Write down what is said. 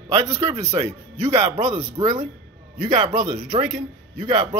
Like the scriptures say, you got brothers grilling, you got brothers drinking, you got brothers.